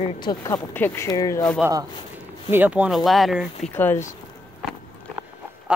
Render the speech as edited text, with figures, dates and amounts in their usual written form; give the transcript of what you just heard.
Took a couple pictures of me up on a ladder because